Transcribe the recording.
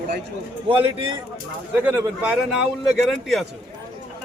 Quality দেখে নেবেন, পায়রা না উঠলে গ্যারান্টি আছে।